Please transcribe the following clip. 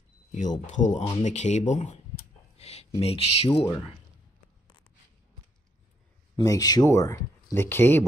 You'll pull on the cable. Make sure the cable.